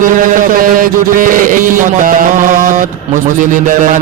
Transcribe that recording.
সব একজোটে একই মতামত। মুসলিমদের।